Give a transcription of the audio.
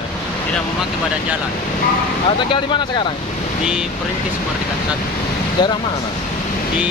Tidak memakai badan jalan. Tinggal di mana sekarang? Di Perintis Merdeka 1. Daerah mana? Di